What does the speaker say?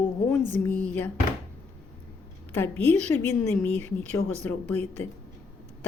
Вогонь змія. Та більше він не міг нічого зробити.